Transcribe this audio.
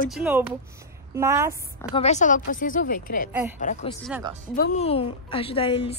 De novo. Mas... A conversa logo pra se resolver, credo. É. Para com esses negócios. Vamos ajudar eles.